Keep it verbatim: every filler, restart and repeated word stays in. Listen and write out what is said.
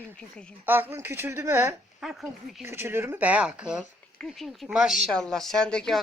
Kızım. Aklın küçüldü mü? Akıl küçüldü. Küçülür mü be akıl? Küçüldü. Maşallah sendeki.